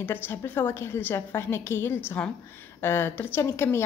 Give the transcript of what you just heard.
درتها بالفواكه الجافه، هنا كيلتهم، درت يعني كمية.